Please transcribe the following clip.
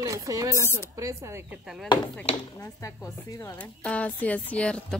Se lleve la sorpresa de que tal vez no está cocido adentro. Ah, sí, es cierto.